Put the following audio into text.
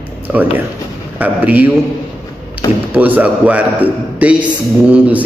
Olha, abriu e depois aguarde 10 segundos.